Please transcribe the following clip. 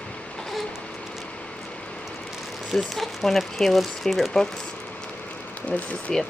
This is one of Caleb's favorite books. And this is the